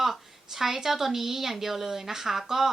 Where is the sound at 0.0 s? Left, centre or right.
Centre.